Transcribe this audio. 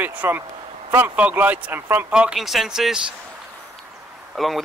From front fog lights and front parking sensors, along with